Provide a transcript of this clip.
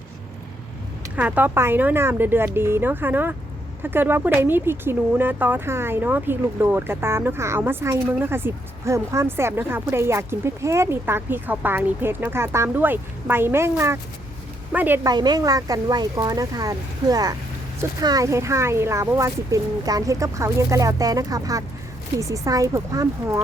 ค่ะต่อไปเนาะน้ำเดือดๆดีเนาะค่ะเนาะถ้าเกิดว่าผู้ใดมีพริกขี้หนูนะต่อท้ายเนาะพริกลูกโดดก็ตามเนาะค่ะเอามาใส่มึงเนาะค่ะสิเพิ่มความแซ่บนะคะผู้ใดอยากกินเผ็ดๆนี่ตักพริกเข้าปากนี่เผ็ดเนาะค่ะตามด้วยใบแมงลัก มาเด็ดใบแมงลักกันไว้ก่อนนะคะ เพื่อสุดท้ายท้ายๆนี่ล่ะบ่ว่าสิเป็นการเฮ็ดกับข้าวอิหยังก็แล้วแต่นะคะผักที่สิใส่เพื่อความหอม